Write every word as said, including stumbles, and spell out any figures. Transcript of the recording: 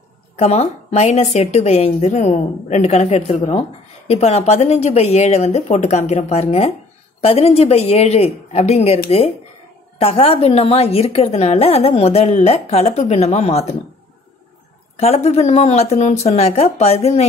Comma minus எட்டு by ஐந்துன்னு ரெண்டு கணக்கு எடுத்துருக்குறோம். இப்போ நான் பதினஞ்சு பை ஏழை வந்து போட்டு காமிக்கிறேன் பாருங்கள். பதினஞ்சு பை ஏழு அப்படிங்கிறது தகா பின்னமாக இருக்கிறதுனால அதை முதல்ல கலப்பு பின்னமாக மாற்றணும். கலப்பு பின்னமாக மாற்றணும்னு சொன்னாக்கா பதினை.